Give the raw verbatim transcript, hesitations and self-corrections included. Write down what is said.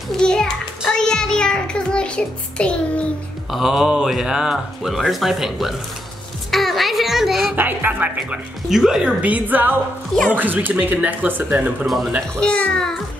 Yeah. Oh yeah, they are, because look, it's staining. Oh yeah. When where's my penguin? Um, I found it. Hey, that's my penguin. You got your beads out? Yeah. Oh, because we can make a necklace at the end and put them on the necklace. Yeah.